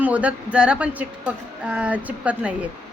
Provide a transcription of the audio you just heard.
मोदक जरा पण चिपकत नाही आहेत.